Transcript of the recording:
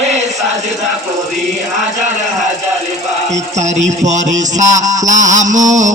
সাজদা করি হাজার হাজার বার। তারি পরে সালাম।